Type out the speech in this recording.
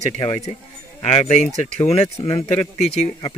ठेवायचे, अर्धा इंच ठेवूनच नंतर तिची.